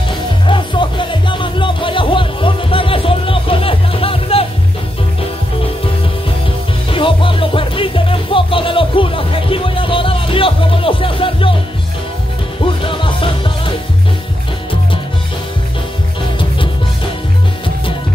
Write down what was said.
Esos que le llaman locos allá afuera, ¿dónde están esos locos en esta tarde? Dijo Pablo, permíteme un poco de locura, que aquí voy a adorar a Dios como lo sé hacer yo.